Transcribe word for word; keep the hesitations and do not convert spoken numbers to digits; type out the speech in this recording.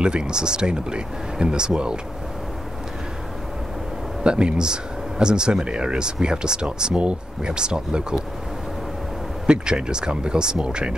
Living sustainably in this world. That means, as in so many areas, we have to start small, we have to start local. Big changes come because small changes.